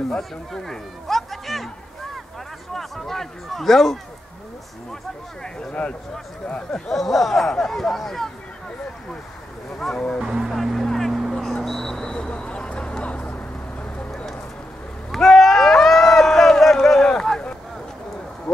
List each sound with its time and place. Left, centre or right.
0.2 s speech: centre
2.7 s speech: centre
5.4 s speech: centre
6.7 s speech: centre
9.8 s speech: centre
10.2 s speech: centre
10.5 s speech: centre
10.9 s music: centre
12.3 s vehicle: left
15.0 s a sound: centre